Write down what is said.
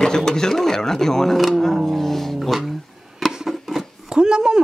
お化粧道具やろな、基本はな。こんなもん。